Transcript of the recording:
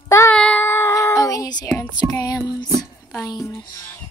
Bye! Oh, and you see our Instagrams. Bye.